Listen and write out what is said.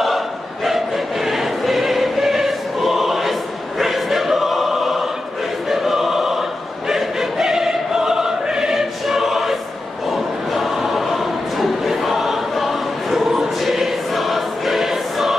Let the earth hear his voice. Praise the Lord, praise the Lord. Let the people rejoice. Oh, come to the Father through Jesus the Son.